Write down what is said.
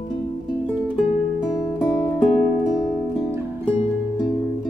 (no speech)